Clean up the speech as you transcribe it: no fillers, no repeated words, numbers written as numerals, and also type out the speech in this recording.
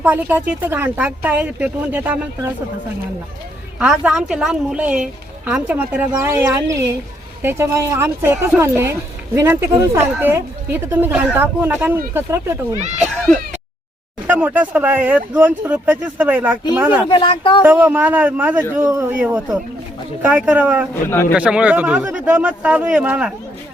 पालिकाची इथं घाण टाकताय, पेटवून देता, आम्हाला त्रास होता सगळ्यांना. आज आमचे लहान मुलं आहे, आमच्या म्हाताऱ्या बाया आहे, आम्ही आहे. त्याच्यामुळे आमचं एकच म्हणणं आहे, विनंती करून सांगते, इथं तुम्ही घाण टाकू नका आणि कचरा पेटवू नका. मोठा सलाई आहे, 200 रुपयाची सलाई लागते मला. 300 रुपये लागतात. तेव्हा मला माझा जीव हे होतो, काय करावा? कशामुळे होतो? माझं बी दमच चालू आहे मला.